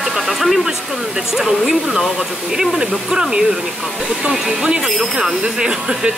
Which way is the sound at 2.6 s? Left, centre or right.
Right.